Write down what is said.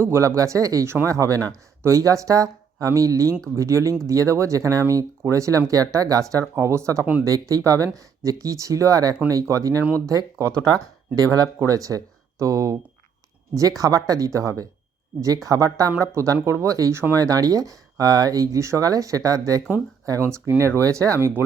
গোলাপ গাছে এই সময় হবে না। তো এই গাছটা আমি ভিডিও লিঙ্ক দিয়ে দেবো, যেখানে আমি করেছিলাম কেয়ারটা। গাছটার অবস্থা তখন দেখতেই পাবেন যে কি ছিল আর এখন এই কদিনের মধ্যে কতটা ডেভেলপ করেছে। তো যে খাবারটা দিতে হবে, যে খাবারটা আমরা প্রদান করব এই সময় দাঁড়িয়ে এই গ্রীষ্মকালে, সেটা দেখুন এখন স্ক্রিনে রয়েছে। আমি বলে।